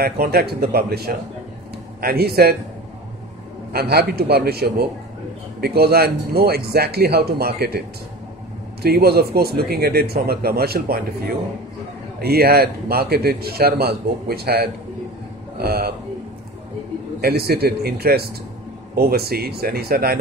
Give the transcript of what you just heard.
I contacted the publisher and he said, I'm happy to publish your book because I know exactly how to market it. So he was, of course, looking at it from a commercial point of view. He had marketed Sharma's book, which had elicited interest overseas, and he said, I